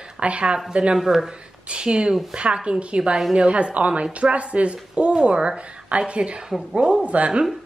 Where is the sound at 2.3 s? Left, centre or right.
Right.